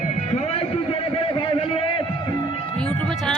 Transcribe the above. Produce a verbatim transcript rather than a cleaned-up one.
সবাই একটু জোরে করে করতালি হোক। ইউটিউবে ছাড়া।